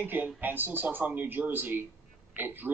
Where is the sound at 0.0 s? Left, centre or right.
Right.